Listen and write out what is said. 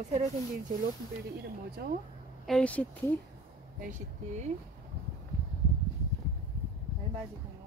새로 생긴 제일 높은 빌딩 이름 뭐죠? LCT. LCT. 달맞이 공원.